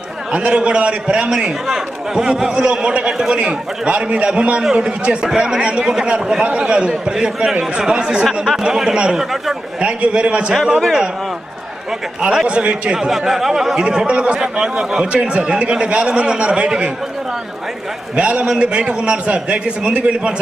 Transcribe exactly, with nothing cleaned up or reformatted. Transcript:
అందరూ కూడా వారి ప్రేమని పువ్వు పువ్వులో మూట కట్టుకొని వారి మీద అభిమానంతో ఇచ్చేసే ప్రేమని అందుకుంటున్నారు. ప్రభాకర్ గారు ప్రతి ఒక్కరు శుభాశీస్సులు అందుకుంటున్నారు. Thank you very much. ఎవరు కూడా అలా కోసం వెయిట్ చేయొద్దు, ఇది ఫోటోల కోసం వచ్చేయండి సార్. ఎందుకంటే వేల మంది ఉన్నారు బయటికి, వేల మంది బయటకు ఉన్నారు సార్. దయచేసి ముందుకు వెళ్ళిపోండి.